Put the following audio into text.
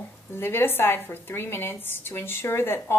Leave it aside for 3 minutes to ensure that